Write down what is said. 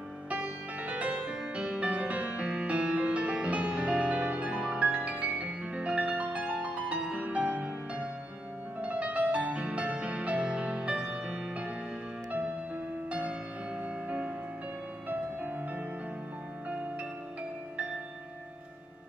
(no speech)